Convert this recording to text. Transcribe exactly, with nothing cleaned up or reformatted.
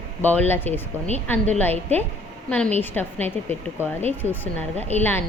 బౌల్లా చేసుకొని అందులో అయితే మనం ఈ స్టఫ్ని అయితే పెట్టుకోవాలి. చూస్తున్నారుగా, ఇలా.